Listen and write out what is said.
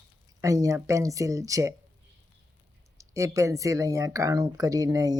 અહીંયા પેન્સિલ છે, એ પેન્સિલ અહીંયા કાણું કરીને.